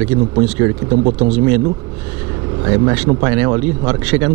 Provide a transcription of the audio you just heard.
Aqui no punho esquerdo aqui tem um botãozinho menu. Aí mexe no painel ali, na hora que chegar no